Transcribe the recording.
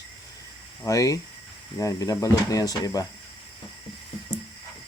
Okay? Yan, binabalot na yan sa iba.